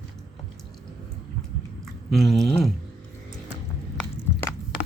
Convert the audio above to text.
อืม